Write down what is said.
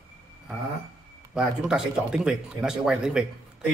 Đó. Và chúng ta sẽ chọn tiếng Việt thì nó sẽ quay lại tiếng Việt. Thì